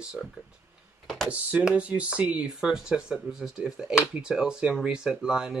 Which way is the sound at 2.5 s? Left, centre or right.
Centre.